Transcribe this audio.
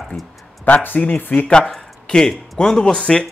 tá? Que significa que quando você